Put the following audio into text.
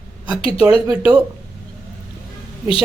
ಅಕ್ಕಿ ತೊಳೆದ್ಬಿಟ್ಟು.